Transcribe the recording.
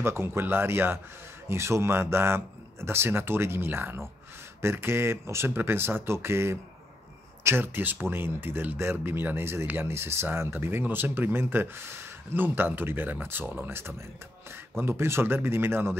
Con quell'aria, insomma, da senatore di Milano, perché ho sempre pensato che certi esponenti del derby milanese degli anni 60 mi vengono sempre in mente, non tanto Rivera e Mazzola, onestamente. Quando penso al derby di Milano